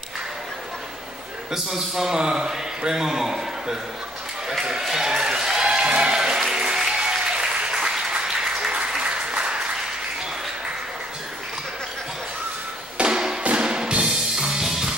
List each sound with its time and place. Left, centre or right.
1.5 s a man's voice: centre
4.5 s a sound: centre
6.5 s applause: centre
12.9 s music: right